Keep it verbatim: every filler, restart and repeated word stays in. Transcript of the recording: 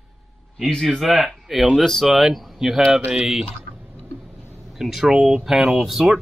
Easy as that. Okay, on this side, you have a control panel of sorts.